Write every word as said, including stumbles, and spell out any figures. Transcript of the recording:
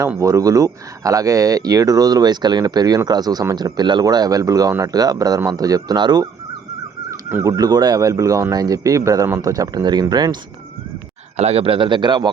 ఒరుగులు, అలాగే ఏడు రోజుల వయసు కలిగిన పెరువియన్ క్రాస్కు సంబంధించిన పిల్లలు కూడా అవైలబుల్గా ఉన్నట్టుగా బ్రదర్ మనతో చెప్తున్నారు. గుడ్లు కూడా అవైలబుల్గా ఉన్నాయని చెప్పి బ్రదర్ మనతో చెప్పడం జరిగింది ఫ్రెండ్స్. అలాగే బ్రదర్ దగ్గర.